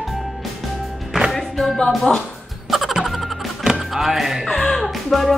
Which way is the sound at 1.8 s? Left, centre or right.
Centre.